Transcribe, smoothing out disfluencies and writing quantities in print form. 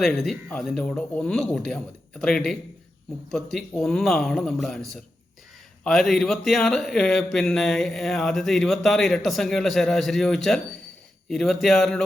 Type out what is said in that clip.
എഴുതി അതിന്റെ കൂടെ 1 കൂട്ടിയാൽ മതി. എത്ര കിട്ടി? 31 നമ്മുടെ ആൻസർ. അതായത് 26, പിന്നെ ആദ്യത്തെ 26 ഇരട്ട സംഖ്യകളുടെ ശരാശരി ചോദിച്ചാൽ 26-നോട്.